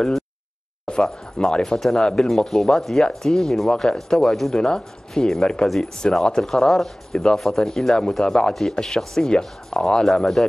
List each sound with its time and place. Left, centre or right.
0.8 s speech: centre